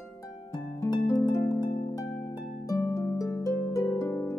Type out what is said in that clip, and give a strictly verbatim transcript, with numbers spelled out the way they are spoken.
(no speech)